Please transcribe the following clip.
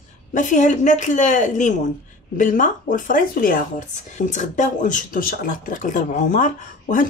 ما فيها البنات الليمون بالماء وال fraise والياغورت. نتغداو ونشدو ان شاء الله الطريق لدرب عمر.